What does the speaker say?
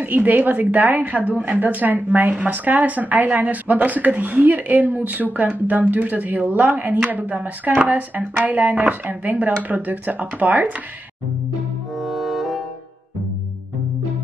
Een idee wat ik daarin ga doen en dat zijn mijn mascara's en eyeliners. Want als ik het hierin moet zoeken, dan duurt het heel lang. En hier heb ik dan mascara's en eyeliners en wenkbrauwproducten apart.